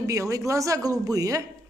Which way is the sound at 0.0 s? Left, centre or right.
Right.